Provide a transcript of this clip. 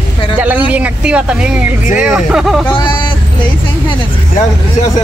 Pero ya la vi bien activa también en el video. Sí. Todas le dicen Génesis. Se hace.